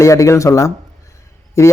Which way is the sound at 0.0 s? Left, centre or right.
Left.